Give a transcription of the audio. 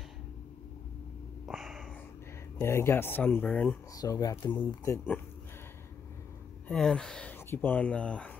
Yeah, it got sunburned, so we have to move it and keep on.